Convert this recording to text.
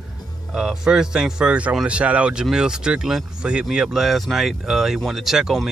First thing first, I want to shout out Jamil Strickland for hitting me up last night. He wanted to check on me.